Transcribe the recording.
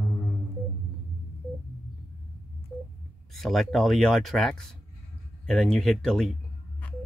Select all the yard tracks, and then you hit delete.